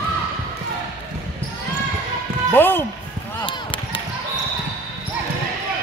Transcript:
Boom!